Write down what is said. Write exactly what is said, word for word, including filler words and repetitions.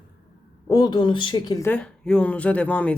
Olduğunuz şekilde yolunuza devam edin.